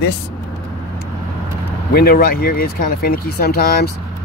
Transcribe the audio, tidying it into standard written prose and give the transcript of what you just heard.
This window right here is kind of finicky sometimes.